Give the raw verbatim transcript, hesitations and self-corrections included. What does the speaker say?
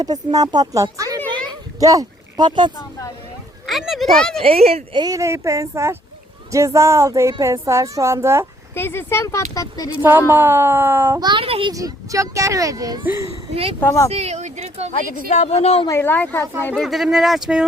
Tepesinden patlat. Gel patlat. Anne biraz. Eğil, eğil Eyüp Ensar. Ceza aldı Eyüp Ensar şu anda. Teyze sen patlat dedin. Tamam. Bu arada hiç çok gelmedi. Hepsi Tamam. uyduruk olduğu için. Hadi bize abone olmayı, like atmayı, bildirimleri açmayı.